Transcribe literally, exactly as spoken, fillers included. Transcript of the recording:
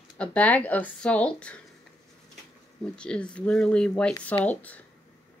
A bag of salt, which is literally white salt.